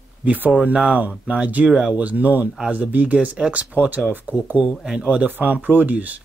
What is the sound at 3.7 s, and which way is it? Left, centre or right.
Speech, right.